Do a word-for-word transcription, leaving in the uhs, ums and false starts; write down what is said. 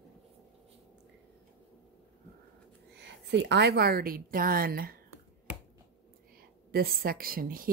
See, I've already done this section here.